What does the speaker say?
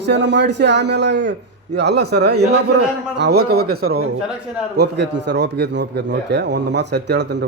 ಮಾಡಿಸಿ ಆಮೇಲೆ ಅಲ್ಲ ಸರ್, ಇನ್ನೊಬ್ರು. Okay okay sir, ಒಪ್ಕೇತೀನಿ sir, ಒಪ್ಕೇತೀನಿ, ಒಪ್ಕೇತೀನಿ. Okay, ಒಂದು ಮಾತು ಸತ್ಯ ಹೇಳ್ತೀನಿ ರೀ.